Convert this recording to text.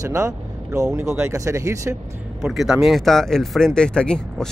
Hacer nada, lo único que hay que hacer es irse, porque también está el frente este aquí. O